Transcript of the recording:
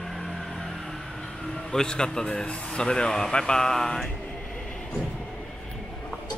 美味しかったです。それではバイバイ。